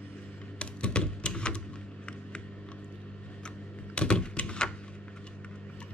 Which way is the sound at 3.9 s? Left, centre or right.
Left.